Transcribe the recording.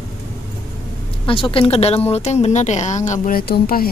Masukin ke dalam mulutnya yang benar ya, nggak boleh tumpah ya.